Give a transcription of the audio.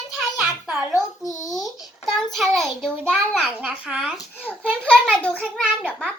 ถ้าอยากต่อรูปนี้ต้องเฉลยดูด้านหลังนะคะ เพื่อนๆมาดูข้างล่างเดี๋ยวป้า